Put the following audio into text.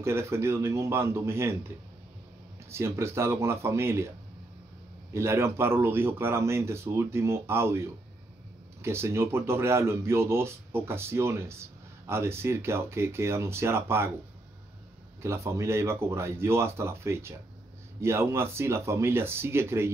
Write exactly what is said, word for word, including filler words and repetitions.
He defendido ningún bando, mi gente. Siempre he estado con la familia. Hilario Amparo lo dijo claramente en su último audio, que el señor Puerto Real lo envió dos ocasiones a decir que, que, que anunciara pago, que la familia iba a cobrar, y dio hasta la fecha. Y aún así la familia sigue creyendo.